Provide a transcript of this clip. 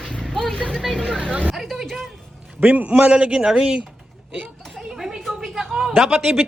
Oh, isang tayo naman. Ari daw dyan. Bay, malalagin, ari. May tubig ako. Dapat ibit.